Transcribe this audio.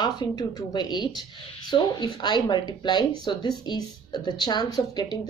Half into 2 by 8. So if I multiply, so this is the chance of getting.